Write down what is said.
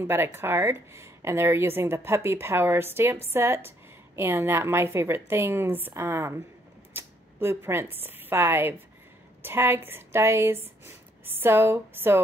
But a card, and they're using the Puppy Power stamp set and that My Favorite Things Blueprints 5 tag dies. So